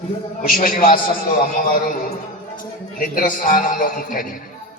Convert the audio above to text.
పుష్పనివాసంలో అమ్మవారు నిద్ర స్థానంలో ఉంటుంది.